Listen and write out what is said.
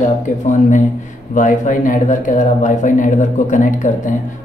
आपके फ़ोन में wifi network, अगर आप वाईफाई नेटवर्क को कनेक्ट करते हैं।